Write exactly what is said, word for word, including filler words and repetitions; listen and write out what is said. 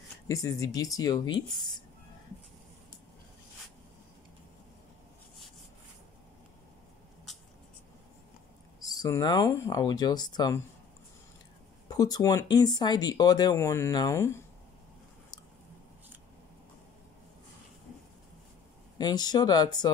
This is the beauty of it. So now I will just um, put one inside the other one now. Ensure that uh,